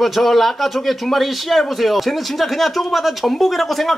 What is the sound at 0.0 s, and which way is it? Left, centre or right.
Speech, centre.